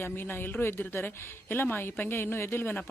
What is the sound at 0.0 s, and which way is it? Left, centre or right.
Speech, left.